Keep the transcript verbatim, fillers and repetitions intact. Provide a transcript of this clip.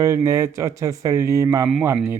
내쫓았을 리 만무합니다.